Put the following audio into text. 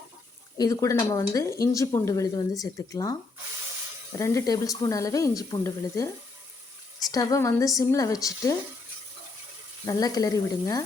இது கூட நம்ம வந்து இஞ்சி பூண்டு விழுது வந்து சேர்த்துக்கலாம். 2 டேபிள் ஸ்பூன் அளவு இஞ்சி பூண்டு விழுது. ஸ்டவ்வை வந்து சிம்மில் வச்சுட்டு நல்லா கிளறி விடுங்க.